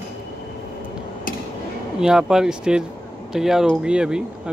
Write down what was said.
यहाँ पर स्टेज तैयार होगी अभी।